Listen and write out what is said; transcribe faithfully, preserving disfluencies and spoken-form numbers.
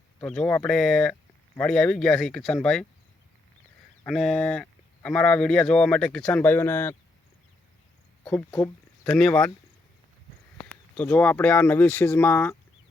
તો જો આપણે વાડી આવી ગયા છીએ કિસાનભાઈ, અને અમારા વિડીયા જોવા માટે કિસાનભાઈઓને ખૂબ ખૂબ ધન્યવાદ. તો જો આપણે આ નવી સીઝમાં.